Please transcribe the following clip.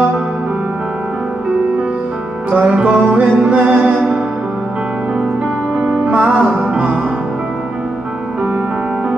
떨고 있는 마음아.